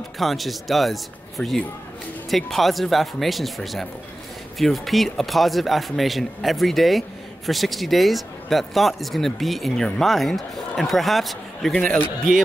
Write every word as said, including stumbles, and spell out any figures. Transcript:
Subconscious does for you. Take positive affirmations, for example. If you repeat a positive affirmation every day for sixty days, that thought is gonna be in your mind, and perhaps you're gonna be able